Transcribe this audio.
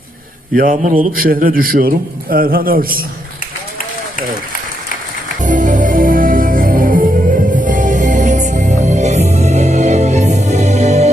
Yağmur olup şehre düşüyorum. Erhan Örs. Evet.